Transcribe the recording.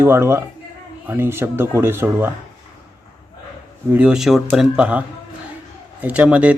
वाढवा आणि शब्दकोडे सोडवा. व्हिडिओ शेवटपर्यंत पहा. याच्यामध्ये.